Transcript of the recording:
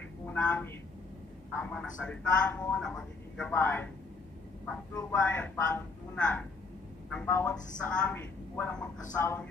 Po namin ang mga salita mo na magiging gabay, patnubay at panuntunan ng bawat isa sa amin, walang mag-asawang.